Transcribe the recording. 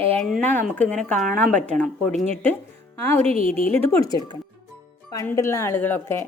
എണ്ണ നമുക്കിങ്ങനെ കാണാൻ പറ്റണം പൊടിഞ്ഞിട്ട്. ആ ഒരു രീതിയിൽ ഇത് പൊടിച്ചെടുക്കണം. പണ്ടുള്ള ആളുകളൊക്കെ